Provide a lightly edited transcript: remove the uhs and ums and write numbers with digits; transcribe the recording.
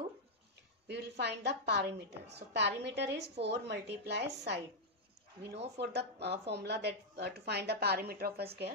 We will find the perimeter. So perimeter is 4 multiply side. We know for the formula that to find the perimeter of a square.